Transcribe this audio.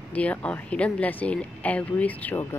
There are hidden blessings in every struggle.